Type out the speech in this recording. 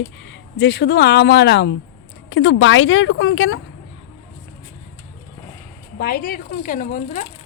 যে শুধু আম আর আম, কিন্তু বাইরে এরকম কেন? বাইরে এরকম কেন বন্ধুরা?